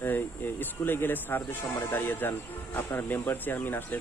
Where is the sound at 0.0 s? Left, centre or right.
Left.